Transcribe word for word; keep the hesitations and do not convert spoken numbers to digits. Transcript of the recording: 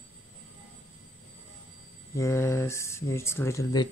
Yes, it's a little bit.